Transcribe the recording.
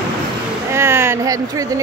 And heading through the